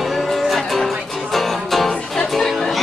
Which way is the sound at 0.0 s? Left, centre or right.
Centre.